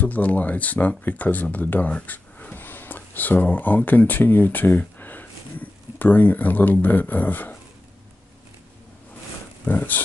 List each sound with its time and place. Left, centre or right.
0.0 s speech: left
9.7 s speech: left